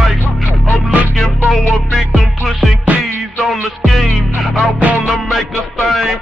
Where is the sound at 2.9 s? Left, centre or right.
Right.